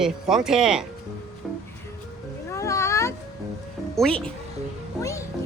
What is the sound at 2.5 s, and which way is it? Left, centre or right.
Cat, centre.